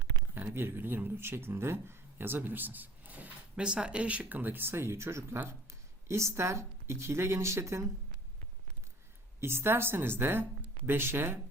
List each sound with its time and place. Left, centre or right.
0.3 s speech: right
3.5 s speech: centre; by 7.9 s right
9.4 s speech: right